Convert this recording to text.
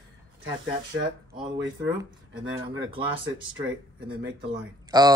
Tack that shut all the way through, and then I'm gonna glass it straight and then make the line. Oh.